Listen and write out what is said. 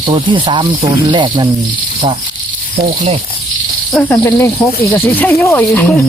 ตัวที่สามตัวแรกนั่นก็โป๊กเลย เออ คันเป็นเลข 6 อีกก็สิใช่โยอีก